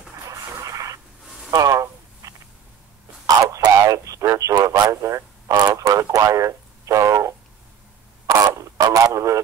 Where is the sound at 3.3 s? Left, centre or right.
Right.